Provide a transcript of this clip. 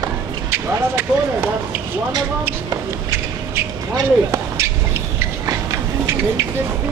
Right on the corner, that's one of them. Natalie.